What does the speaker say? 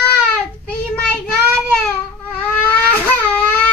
Be my God.